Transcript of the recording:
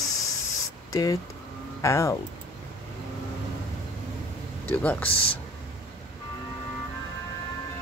It out. Deluxe.